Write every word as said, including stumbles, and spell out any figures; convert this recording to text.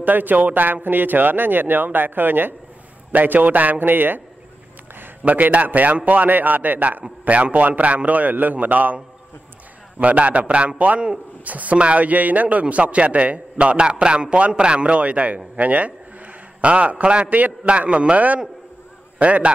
ទៅចូលតាមគ្នាច្រើនណាញាតិញោម ដែលឃើញហ៎ ដែលចូលតាមគ្នាហ៎។ បើគេដាក់ប្រាំពាន់ទេ អត់ទេ ដាក់ប្រាំពាន់ប្រាំរយឲ្យលឹះម្ដង។ បើដាក់តែប្រាំពាន់ស្មើយាយហ្នឹងដូចមិនសុខចិត្តទេ ដល់ដាក់ប្រាំពាន់ប្រាំរយទៅ ឃើញទេ? អខ្លះទៀតដាក់មួយម៉ឺន ហេ ដាក់